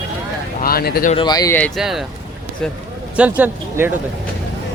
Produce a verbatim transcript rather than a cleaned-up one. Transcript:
हा, आणि त्याच्याबरोबर बाई यायचं. चल चल चल, लेट होतोय.